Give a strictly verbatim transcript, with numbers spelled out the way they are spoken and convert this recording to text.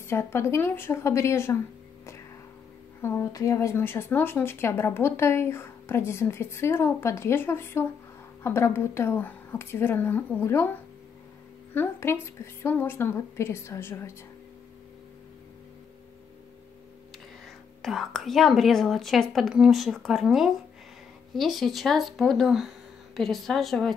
От подгнивших обрежем. Вот, я возьму сейчас ножнички, обработаю их, продезинфицирую, подрежу все, обработаю активированным углем. Ну, в принципе, все можно будет пересаживать. Так, я обрезала часть подгнивших корней и сейчас буду пересаживать.